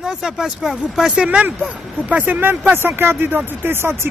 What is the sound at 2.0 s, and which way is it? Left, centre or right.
Speech, right.